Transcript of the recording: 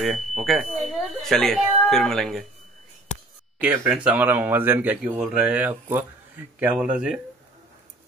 Okay, चलिए फिर मिलेंगे। ओके फ्रेंड्स, हमारा मामा जान क्या क्यों बोल रहे हैं आपको, क्या बोल रहे हैं?